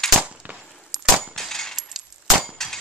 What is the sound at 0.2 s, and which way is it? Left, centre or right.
Gunshot, right.